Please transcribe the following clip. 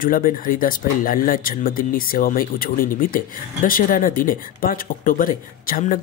મંજુલાબેન હરિદાસભાઈ લાલના જન્મદિનની સેવામય ઉજવણી નિમિત્તે દશેરાના દિને 5 ઓક્ટોબરે જામનગર.